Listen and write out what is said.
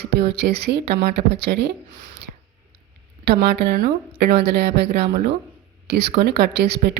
Recipe వచ్చేసి టమాటా పచ్చడి. టమాటాలను 250 గ్రాములు తీసుకొని కట్ చేసి పెట్టు.